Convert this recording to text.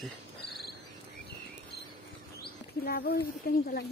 खिलाबो कहीं चला।